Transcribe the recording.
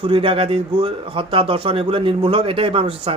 চুরি, ডাকাতি, হত্যা, ধর্ষণ এগুলো নির্মূল হোক, এটাই মানুষ চায়।